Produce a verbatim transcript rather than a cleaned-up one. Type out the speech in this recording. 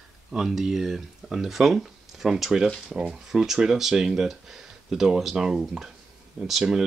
on the uh, on the phone from Twitter or through Twitter saying that the door is now opened. And similarly.